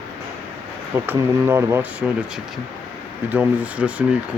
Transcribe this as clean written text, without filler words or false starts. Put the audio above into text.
Bakın bunlar var. Şöyle çekeyim. Videomuzun süresini ilk.